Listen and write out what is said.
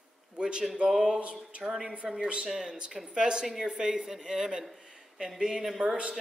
which involves turning from your sins, confessing your faith in Him, and being immersed